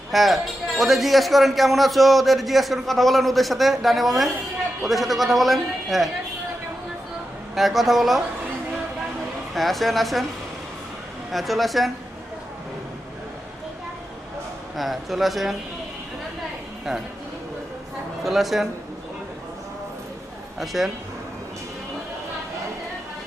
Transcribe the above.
হ্যাঁ, ওদের জিজ্ঞেস করেন কেমন আছো, ওদের জিজ্ঞেস করেন, কথা বলেন ওদের সাথে, ডানে বামে ওদের সাথে কথা বলেন। হ্যাঁ হ্যাঁ, কথা বলো। হ্যাঁ, আসেন আসেন, হ্যাঁ চলে আসেন, হ্যাঁ চলে আসেন, হ্যাঁ চলে আসেন, আসেন।